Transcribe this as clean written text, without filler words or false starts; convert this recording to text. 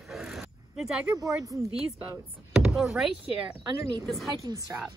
The daggerboards in these boats go right here underneath this hiking strap.